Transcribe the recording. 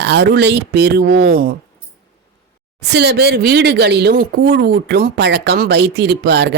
அருளை பெறுவோம். சில பேர் வீடுகளிலும் கூழ் ஊற்றும் பழக்கம் வைத்திருப்பார்கள்.